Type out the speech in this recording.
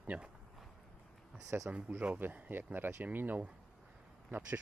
Sezon burzowy jak na razie minął. Na przyszły